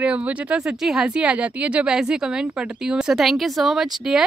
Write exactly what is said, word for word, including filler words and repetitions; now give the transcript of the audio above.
मुझे तो सच्ची हंसी आ जाती है जब ऐसे कमेंट पढ़ती हूँ। So thank you so much dear.